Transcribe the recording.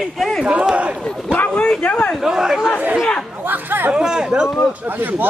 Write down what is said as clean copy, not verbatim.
Давай! Давай! Давай!